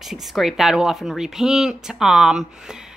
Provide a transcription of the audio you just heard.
Scrape that off and repaint.